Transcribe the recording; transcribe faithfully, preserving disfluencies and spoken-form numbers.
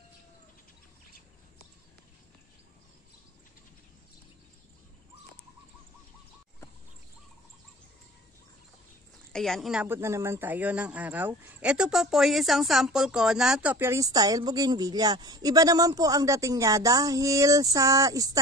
Ayan, inabot na naman tayo ng araw. Ito pa po yung isang sample ko na topiary style bougainvillea. Iba naman po ang dating niya dahil sa style.